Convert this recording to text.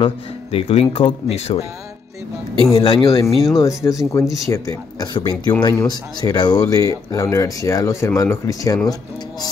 De Glencoe, Missouri. En el año de 1957, a sus 21 años, se graduó de la Universidad de los Hermanos Cristianos.